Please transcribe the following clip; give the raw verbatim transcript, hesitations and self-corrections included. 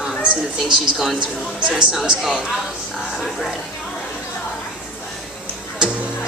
Um, some of the things she's gone through. So the song's called uh, Regret.